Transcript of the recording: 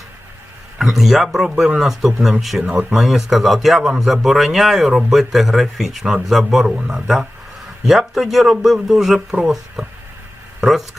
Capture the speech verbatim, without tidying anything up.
Я б робив наступним чином. От мені сказали, от я вам забороняю робити графічно, от заборона, да? Я б тоді робив дуже просто.